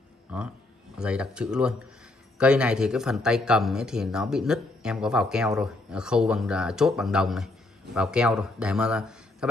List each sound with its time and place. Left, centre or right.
0.3 s speech: centre